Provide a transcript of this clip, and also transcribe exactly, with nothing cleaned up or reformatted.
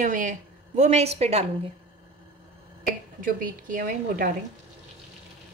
हुए हैं वो मैं इस पे डालूंगी। जो बीट किए हुए हैं वो डालेंगे।